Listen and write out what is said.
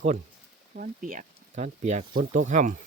คน ร้อนเปียก การเปียกฝนตกห่ำ